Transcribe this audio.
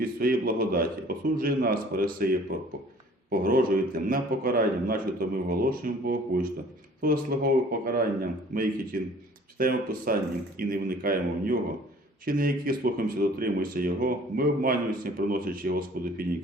Від своєї благодаті, осуджує нас, фарисеї, погрожуєте нам покаранням, начебто ми оголошуємо богохульство. Хто заслуговує покарання, ми, які читаємо Писання і не вникаємо в нього, чи не які слухаємося, дотримуємося його, ми обманюємося, приносячи Господу фініки.